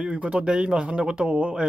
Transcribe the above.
いうことで、今そんなことを、